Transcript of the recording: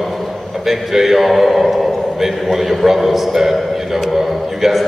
I think JR or maybe one of your brothers that, you know, you guys.